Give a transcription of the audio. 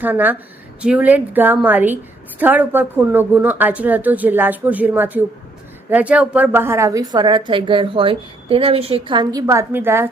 જીવલેણ ઘા મારી સ્થળ ઉપર ખૂનનો ગુનો આચરેલ હતો, જે લાજપોર જેલમાંથી રજા ઉપર બહાર આવી ફરાર થઈ ગયેલ હોય તેના વિશે ખાનગી બાતમીદાર.